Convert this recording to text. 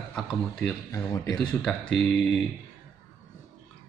Akomodir. Akomodir. Itu sudah di.